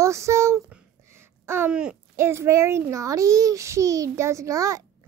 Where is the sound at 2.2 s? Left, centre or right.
Right.